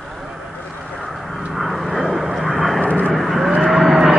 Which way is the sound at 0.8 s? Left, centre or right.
Centre.